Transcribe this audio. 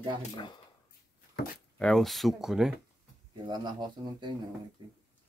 Garganta. É um suco, né? Porque lá na roça não tem não. Aqui.